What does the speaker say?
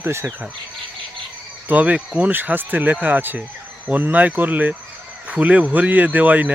শেখায়। তবে কোন শাস্ত্রে লেখা আছে অন্যায় করলে ফুলে ভরিয়ে দেওয়াই?